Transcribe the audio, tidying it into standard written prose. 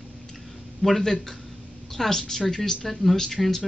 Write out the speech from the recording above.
One of the classic surgeries that most trans women